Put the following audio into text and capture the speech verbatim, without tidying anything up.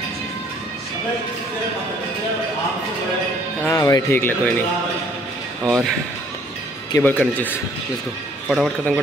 हाँ भाई ठीक है, कोई नहीं। और cable crunches, let's go, फटाफट ख़त्म कर।